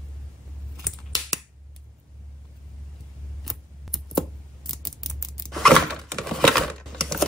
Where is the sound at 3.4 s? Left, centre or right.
Centre.